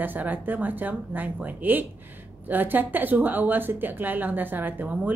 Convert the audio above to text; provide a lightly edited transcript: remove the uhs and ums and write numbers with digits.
Dasar rata macam 9.8. Catat suhu awal setiap kelalang dasar rata. Mula.